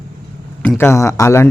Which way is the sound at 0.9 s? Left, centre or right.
Left.